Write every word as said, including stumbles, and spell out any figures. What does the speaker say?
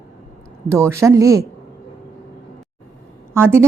ദോഷല്ലേ? അതിന്.